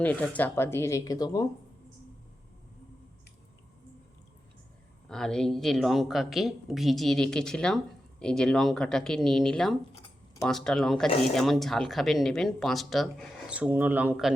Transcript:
এটা চাপা দিয়ে রেখে দেবো। আর এই যে লঙ্কাকে ভিজিয়ে রেখেছিলাম, এই যে লঙ্কাটাকে নিয়ে নিলাম। 5টা লঙ্কা, যে যেমন ঝাল খাবেন নেবেন, 5টা শুকনো লঙ্কা।